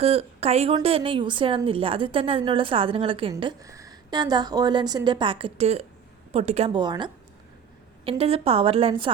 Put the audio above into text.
കൈ കൊണ്ട് തന്നെ യൂസ് ചെയ്യണമെന്നില്ല, അതിൽ തന്നെ അതിനുള്ള സാധനങ്ങളൊക്കെ ഉണ്ട്. ഞാൻ എന്താ ഓയിലൻസിന്റെ പാക്കറ്റ് പൊട്ടിക്കാൻ പോവാണ്. എന്റെ ഇത് പവർ ലെൻസാണ്.